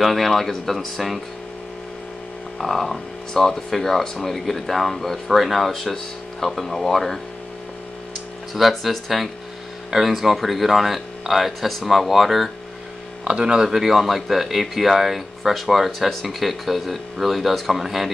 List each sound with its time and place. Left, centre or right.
0.0 s speech: centre
2.6 s speech: centre
8.5 s speech: centre
13.2 s speech: right
13.7 s speech: centre